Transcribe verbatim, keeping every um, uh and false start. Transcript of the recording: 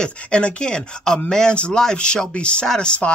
And again, a man's life shall be satisfied.